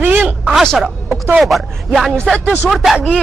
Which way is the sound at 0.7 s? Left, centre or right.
Centre.